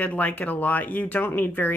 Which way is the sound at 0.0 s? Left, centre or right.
Left.